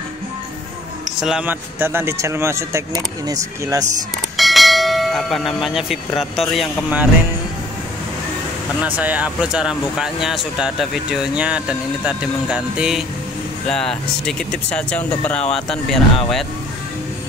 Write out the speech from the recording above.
Selamat datang di channel Masuk Teknik. Ini sekilas vibrator yang kemarin pernah saya upload cara bukanya, sudah ada videonya, dan ini tadi mengganti. Lah, sedikit tips saja untuk perawatan biar awet.